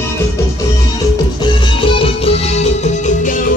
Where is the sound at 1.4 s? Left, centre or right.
Centre.